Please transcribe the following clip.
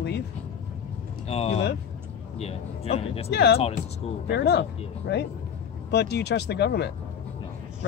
Leave? You live? Yeah, generally, that's what they taught us in school. Fair enough, yeah. Right? But do you trust the government? No.